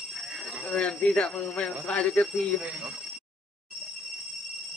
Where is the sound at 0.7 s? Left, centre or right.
Left.